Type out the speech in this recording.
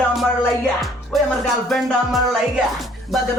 আমার লাইগা, ওই আমার গার্লফ্রেন্ড আমার লাইগা বাজার।